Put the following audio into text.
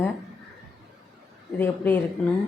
இது எப்படி இருக்குன்னு.